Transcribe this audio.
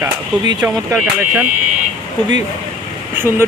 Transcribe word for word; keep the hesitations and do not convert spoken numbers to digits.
খুবই চমৎকার কালেকশন, খুবই সুন্দর।